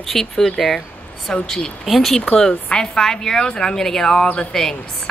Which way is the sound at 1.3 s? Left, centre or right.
Centre.